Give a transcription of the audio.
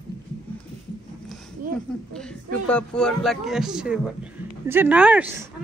রূপা আপু আর লাকি আসছে এবার। যে নার্স।